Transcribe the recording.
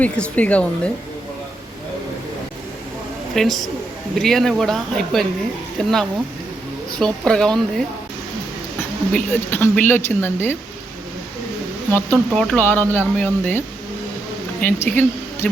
క్రిస్పీగా ఉంది. ఫ్రెండ్స్, బిర్యానీ కూడా అయిపోయింది, తిన్నాము, సూపర్గా ఉంది. బిల్లు వచ్చిందండి. మొత్తం టోటల్ 680 ఉంది. నేను చికెన్.